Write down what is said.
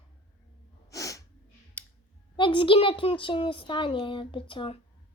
Jak zginę, to nic się nie stanie, jakby co.